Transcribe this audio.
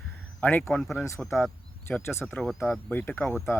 अनेक कॉन्फरन्स होतात, चर्चासत्र होतात, बैठका होतात.